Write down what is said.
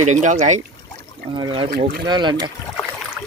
Đừng cho gãy. Rồi buộc cái đó lên đây.